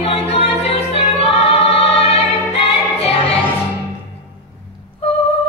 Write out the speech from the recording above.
I'm going to survive, then damn it.